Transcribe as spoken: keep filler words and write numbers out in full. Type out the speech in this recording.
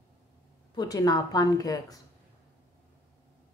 Put in our pancakes.